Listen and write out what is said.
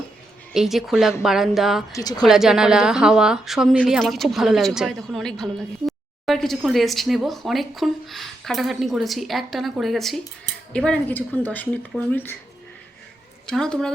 এই যে খোলা বারান্দা, কিছু খোলা জানালা, হাওয়া, সব মিলিয়ে আমার খুব ভালো লাগছে। তখন অনেক ভালো লাগে। এবার কিছুক্ষণ রেস্ট নেব। অনেকক্ষণ খাটাখাটনি করেছি, একটানা করে গেছি। এবার আমি কিছুক্ষণ 10 মিনিট 15 মিনিট, জানো তোমরা।